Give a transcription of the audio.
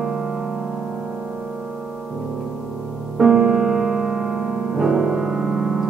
(no speech)